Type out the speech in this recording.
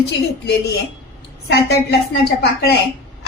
मिरची घेतलेली आहे, 7-8 लसणाच्या पाकळ्या आहे.